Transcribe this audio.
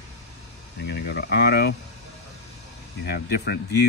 I'm gonna go to auto. You have different views.